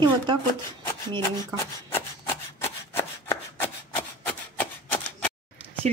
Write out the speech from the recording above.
И вот так вот меленько.